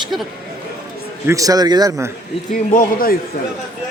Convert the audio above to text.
Yükselir gider mi? İtin boku da yükselir.